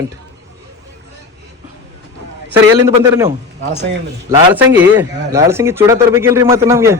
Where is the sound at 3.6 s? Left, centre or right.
Right.